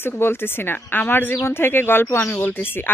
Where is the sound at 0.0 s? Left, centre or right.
Left.